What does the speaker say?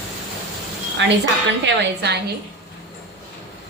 आणि झाकण ठेवायचं आहे.